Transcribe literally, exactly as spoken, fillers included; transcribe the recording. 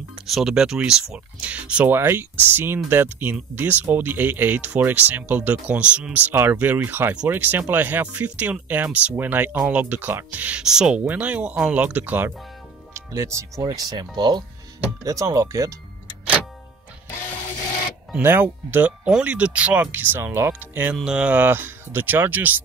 So the battery is full. So I seen that in this Audi A eight, for example, the consumes are very high. For example, I have fifteen amps when I unlock the car. So when I unlock the car, let's see, for example, let's unlock it. Now the only the truck is unlocked and uh, the charger